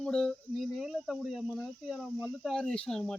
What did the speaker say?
తమ్ముడు నేనేం లేదు తమ్ముడు, మనమైతే ఇలా మళ్ళీ తయారు చేసిన అనమాట.